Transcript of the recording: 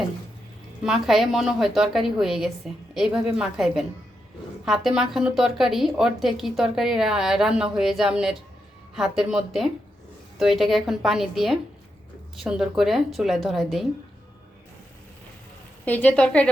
মাখায় মনে হয় তরকারি হয়ে গেছে, এইভাবে মাখাইবেন। হাতে মাখানো তরকারি অর্ধেকই তরকারি রান্না হয়ে যায় আপনার হাতের মধ্যে। তো এটাকে এখন পানি দিয়ে সুন্দর করে চুলায় ধরাই দিই। এই যে তরকারিটা।